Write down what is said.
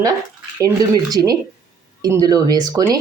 ఎండుమిర్చిని ఇందులో వేసుకొని.